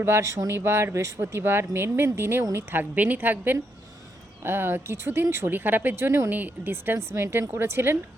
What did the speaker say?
শনিবার, বৃহস্পতিবার main main দিনে উনি থাকবেনই থাকবেন। কিছুদিন শরীর খারাপের জন্য উনি ডিস্ট্যান্স মেনটেন করেছিলেন।